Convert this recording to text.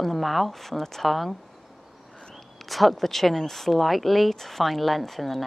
On the mouth and the tongue. Tuck the chin in slightly to find length in the neck.